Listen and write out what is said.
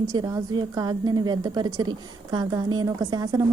రాజు యొక్క ఆజ్ఞను వ్యర్థపరచిరి. కాగా నేనొక శాసనము.